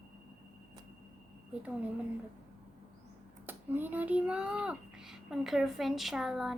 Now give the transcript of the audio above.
เฮ้ยตรงนี้มันแบบ นี่นะดีมาก มันคือ French Salon.